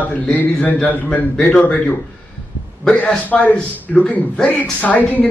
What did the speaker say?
Ladies and gentlemen, बेटो और बेटियों, भाई Aspire is looking very exciting.